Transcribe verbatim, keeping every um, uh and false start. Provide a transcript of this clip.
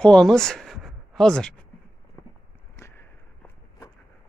Kovamız hazır.